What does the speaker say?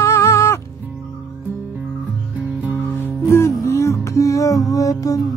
The nuclear weapon.